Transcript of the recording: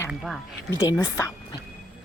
ถามว่ามีไดโนเสาร์ไหม